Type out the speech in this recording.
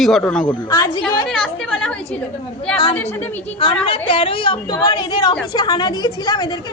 কি ঘটনা ঘটলো? আজকে আমাদের আসতে বলা হয়েছিল যে আমাদের সাথে মিটিং। আমরা 13ই অক্টোবর এদের অফিসে হানা দিয়েছিলাম, এদেরকে।